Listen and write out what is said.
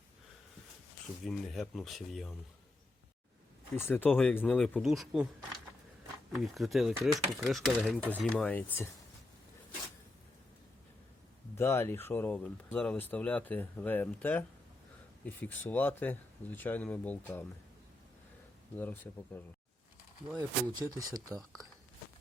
Щоб він не гепнувся в яму. Після того, як зняли подушку і відкрутили кришку, кришка легенько знімається. Далі що робимо? Зараз виставляти ВМТ і фіксувати звичайними болтами. Зараз я покажу. Має получитися так.